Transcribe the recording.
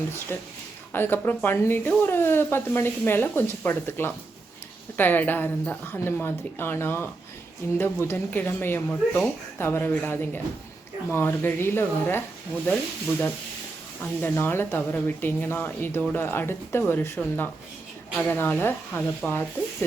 முடிச்சுட்டு அதுக்கப்புறம் பண்ணிவிட்டு ஒரு 10 மணிக்கு மேலே கொஞ்சம் படுத்துக்கலாம், டயர்டாக இருந்தால் அந்த மாதிரி. ஆனால் இந்த புதன்கிழமையை மட்டும் தவற விடாதீங்க. மார்கழியில் வர முதல் புதன், அந்த நாளை தவற விட்டிங்கன்னா இதோட அடுத்த வருஷம்தான். அதனால் அதை பார்த்து.